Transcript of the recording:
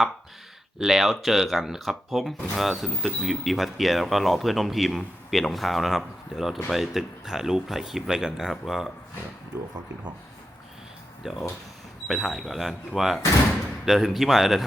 แล้วเจอกันครับผมถ้าถึงตึกดีพัสเกียแล้วก็รอเพื่อนร่วมทีมเปลี่ยนรองเท้านะครับ เดี๋ยวเราจะไปตึกถ่ายรูปถ่ายคลิปอะไรกันนะครับ ก็ อยู่กับความกินห้อง เดี๋ยวไปถ่ายก่อนแล้วกันว่า เดี๋ยวถึงที่หมายแล้วเดี๋ยว